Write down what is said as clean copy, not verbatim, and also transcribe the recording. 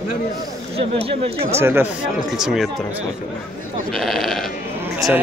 3300 درهم تبارك الله.